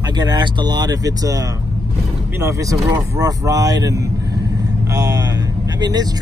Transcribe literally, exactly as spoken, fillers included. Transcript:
I get asked a lot if it's a, you know, if it's a rough, rough ride, and uh, I mean, it's